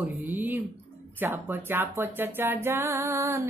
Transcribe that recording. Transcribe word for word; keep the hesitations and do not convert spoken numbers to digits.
चाप चाप चचा जान।